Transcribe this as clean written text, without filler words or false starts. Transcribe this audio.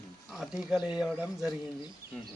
ఆ టీకాలు వేయడం జరిగింది.